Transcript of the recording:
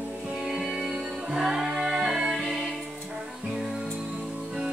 You hurting.